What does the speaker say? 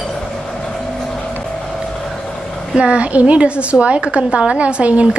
Nah, ini udah sesuai kekentalan yang saya inginkan.